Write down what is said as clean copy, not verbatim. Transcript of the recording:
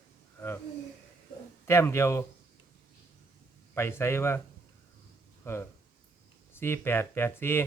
แต้มเดียว ไปไสว่า 48 84